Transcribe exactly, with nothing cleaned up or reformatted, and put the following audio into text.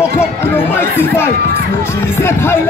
Up, you know mighty fight. Step high.